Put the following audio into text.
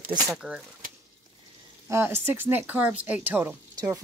This sucker over. 6 net carbs, 8 total. 2 are from